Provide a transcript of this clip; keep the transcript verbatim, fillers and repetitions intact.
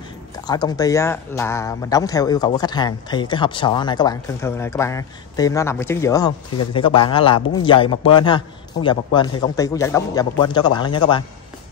Ở công ty á, là mình đóng theo yêu cầu của khách hàng. Thì cái hộp sọ này các bạn thường thường là các bạn tim nó nằm cái chính giữa không, thì thì các bạn á, là muốn dời một bên ha, muốn dời một bên thì công ty cũng vẫn đóng dời một bên cho các bạn luôn nha các bạn.